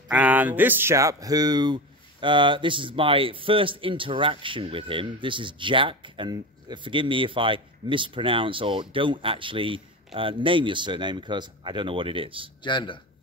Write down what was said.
And this chap who, this is my first interaction with him. This is Jack, and forgive me if I mispronounce or don't actually name your surname because I don't know what it is. Janda.